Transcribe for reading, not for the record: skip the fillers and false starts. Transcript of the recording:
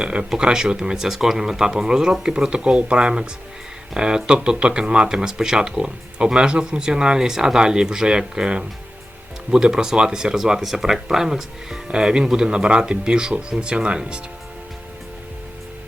Покращуватиметься з кожним етапом розробки протоколу Primex. Тобто токен матиме спочатку обмежену функціональність, а далі вже як буде просуватися, розвиватися проект Primex, він буде набирати більшу функціональність.